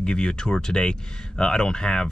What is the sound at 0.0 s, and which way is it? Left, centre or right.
Speech, left.